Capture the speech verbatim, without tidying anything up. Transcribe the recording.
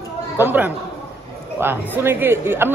Comprendre? Waaw, su nekkee am.